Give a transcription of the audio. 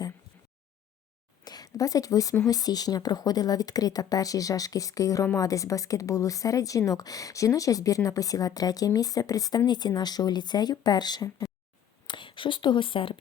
28 січня проходила відкрита першість Жашківської громади з баскетболу серед жінок. Жіноча збірна посіла третє місце, представниці нашого ліцею – перше. 6 серпня.